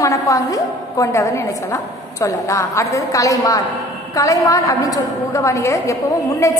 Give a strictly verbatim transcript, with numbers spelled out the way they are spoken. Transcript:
மனப்பாங்கு கொண்டவர்னு என்ன சொல்லலாம் சொல்லலாம். அடுத்தது கலைமான். கலைமான் அப்படின்னு சொல் ஊக வணிகர் எப்பவும் முன்னெச்ச.